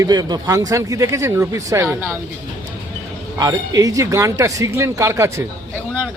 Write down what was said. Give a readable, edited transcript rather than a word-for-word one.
Function কি দেখেছেন রফিক সাহেবের? না, আমি দেখিনি। আর এই যে গানটা শিখলেন কার কাছে? ওনার।